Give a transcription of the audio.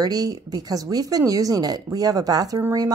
Because we've been using it. We have a bathroom remodel.